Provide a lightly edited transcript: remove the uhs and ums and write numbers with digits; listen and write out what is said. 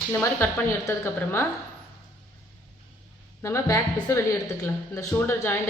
இந்த மாதிரி கட் பண்ணி எடுத்ததுக்கப்புறமா நம்ம பேக் பீஸை வெளியே எடுத்துக்கலாம். இந்த ஷோல்டர் ஜாயிண்ட்.